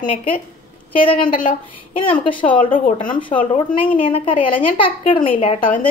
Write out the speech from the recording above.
Neck ചെയ്ത കണ്ടല്ലോ. ഇനി നമുക്ക് ഷോൾഡർ കൂട്ടണം. ഷോൾഡർ കൂട്ടണം എങ്ങനെയാണെന്നൊക്കെ അറിയാലോ. ഞാൻ ടക്ക് ഇടണില്ല കേട്ടോ. എന്താ